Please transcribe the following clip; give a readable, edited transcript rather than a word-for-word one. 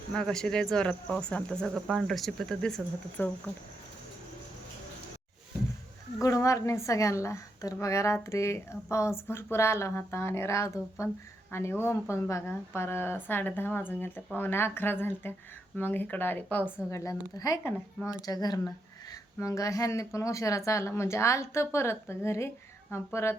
मगाशी लय जोरात पाऊस आला, सगळं पांढरं शिपत दिसत होतं चौकात. गुड मॉर्निंग सगळ्यांना. तर बघा, रात्री पाऊस भरपूर आला होता आणि राधू पण आणि ओम पण बघा पार 10:30 वाजून गेले, 10:45 झाले. मग इकडं आली पाऊस उघडल्यानंतर, आहे का नाही, मावच्या घरनं. मग ह्यांनी पण उशिराच आला, म्हणजे आलं तर परत घरी परत.